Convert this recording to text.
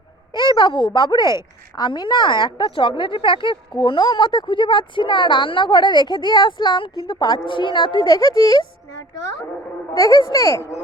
এই বাবু, বাবুরে, আমি না একটা চকলেটের প্যাকেট কোনো মতে খুঁজে পাচ্ছি না, রান্নাঘরে রেখে দিয়ে আসলাম কিন্তু পাচ্ছি না। তুই দেখেছিস? না তো। দেখিস নি?